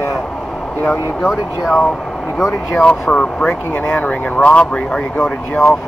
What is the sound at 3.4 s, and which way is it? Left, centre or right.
Speech, left.